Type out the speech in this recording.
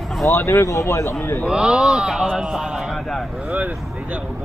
哇！點解個個幫你諗呢樣嘢？哦，搞撚晒大家真係。你真係好。